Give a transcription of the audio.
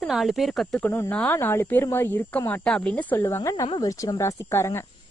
4 பேர் கத்துக்கணும், நான் 4 பேர் மாதிரி இருக்க மாட்டேன் அப்படின்னு சொல்லுவாங்க நம்ம விருச்சிகம் ராசிக்காரங்க.